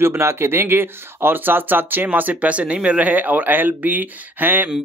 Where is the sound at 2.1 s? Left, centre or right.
Right.